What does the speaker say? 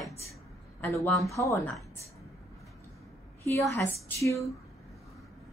And one power light. Here has two.